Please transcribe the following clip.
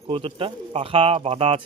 কবুতরটা পাখা বাঁধা আছে।